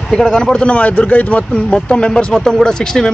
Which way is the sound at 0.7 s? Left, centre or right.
Left.